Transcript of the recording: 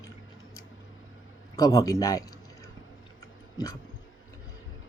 ก็พอกินได้ นะครับ